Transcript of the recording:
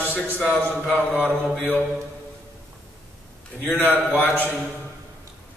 6,000 pound automobile, and you're not watching.